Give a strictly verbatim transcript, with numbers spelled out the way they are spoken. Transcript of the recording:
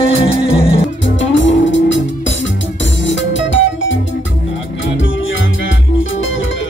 Akalumyanga.